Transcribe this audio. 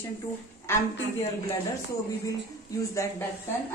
To empty their bladder, so we will use that bedpan.